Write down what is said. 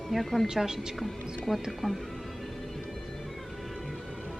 Як вам чашечка з котиком?